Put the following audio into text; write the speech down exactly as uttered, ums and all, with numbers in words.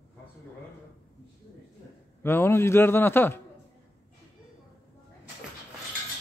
Ben onu idrardan atar.